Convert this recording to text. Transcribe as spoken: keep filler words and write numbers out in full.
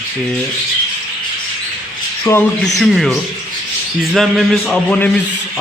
E, şu anlık düşünmüyorum. İzlenmemiz, abonemiz.